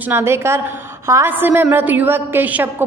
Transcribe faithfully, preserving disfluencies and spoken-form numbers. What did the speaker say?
सूचना देकर हादसे में मृत युवक के शव को।